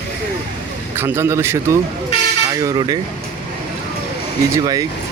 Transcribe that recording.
খানজাহান আলী সেতু হাইওয়ে রোডে easy bike.